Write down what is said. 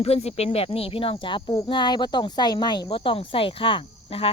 เพิ่นสิเป็นแบบนี้พี่น้องจ๋าปลูกง่ายบ่ต้องใส่ไม้บ่ต้องใส่ข้างนะคะ